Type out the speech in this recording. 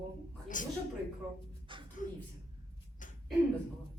І дуже прикро. Отруївся. Без голови.